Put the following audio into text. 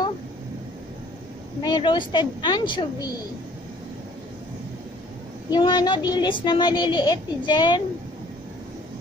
May roasted anchovy. Yung ano, dilis na maliliit, Jen.